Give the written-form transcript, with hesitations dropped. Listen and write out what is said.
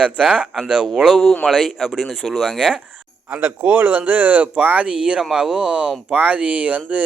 தான் அந்த உழவு மலை அப்படின்னு சொல்லுவாங்க. அந்த கோல் வந்து பாதி ஈரமாகவும் பாதி வந்து